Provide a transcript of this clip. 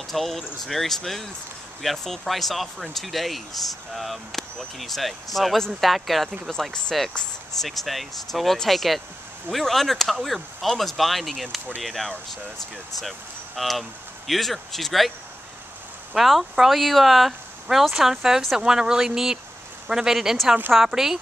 Told it was very smooth. We got a full price offer in 2 days. What can you say? Well, it wasn't that good. I think it was like 6. 6 days. But we'll take it. We were almost binding in 48 hours, so that's good. So, user, she's great. Well, for all you Reynoldstown folks that want a really neat renovated in-town property,